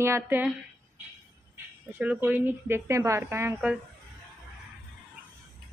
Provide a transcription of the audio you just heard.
आते हैं। तो चलो कोई नहीं, देखते हैं बाहर का है अंकल।